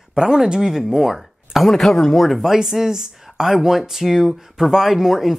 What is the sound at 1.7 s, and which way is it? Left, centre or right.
Speech, centre.